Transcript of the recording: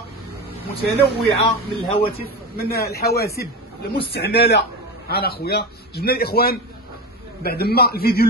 متنوعة من الهواتف، من الحواسب المستعملة. أنا خويا جبنا الاخوان بعد ما الفيديو.